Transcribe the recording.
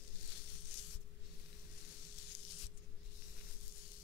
(no speech)